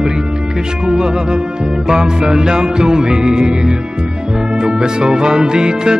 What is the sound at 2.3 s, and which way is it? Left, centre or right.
Music, right.